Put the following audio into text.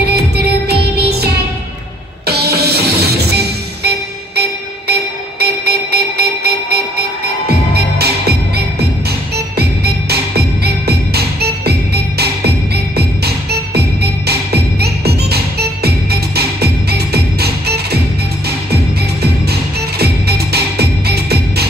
Baby shark. Baby.